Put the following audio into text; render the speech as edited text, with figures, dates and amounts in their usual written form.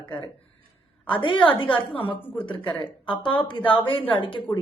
இருக்காரு. அதே அதிகாரத்தை நமக்கும் கொடுத்திருக்காரு. அப்பா பிதாவே என்று அழைக்கக்கூடிய.